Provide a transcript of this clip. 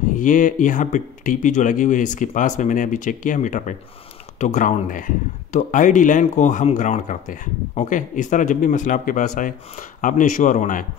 ये यहाँ पे टीपी जो लगी हुई है इसके पास में मैंने अभी चेक किया मीटर पे तो ग्राउंड है, तो आईडी लाइन को हम ग्राउंड करते हैं। ओके, इस तरह जब भी मसला आपके पास आए आपने श्योर होना है।